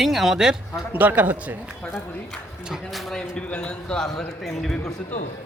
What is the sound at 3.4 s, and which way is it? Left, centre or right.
Speech, left.